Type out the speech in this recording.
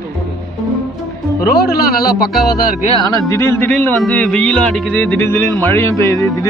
ரோடுலாம் நல்லா பக்காவாக தான் இருக்குது. ஆனால் திடீர் திடீர்னு வந்து வெயிலும் அடிக்குது, திடீர் திடீர்னு மழையும் பெய்யுது, திடீர்.